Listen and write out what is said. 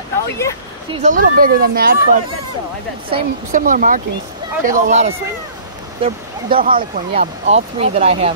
Oh, yeah. She's a little bigger than that, but I bet so. I bet so. Same similar markings. She has a lot of. They're Harlequin, yeah. All three that I have.